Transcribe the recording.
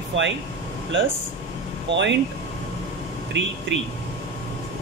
5 plus 0.33.